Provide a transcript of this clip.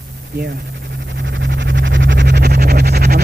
Yeah. Of course.